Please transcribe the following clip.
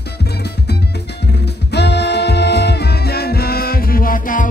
Oh, Madiana, jou a ka